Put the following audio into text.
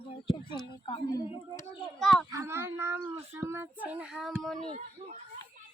আমার নাম মোসাম্মদ সিনহা মনি।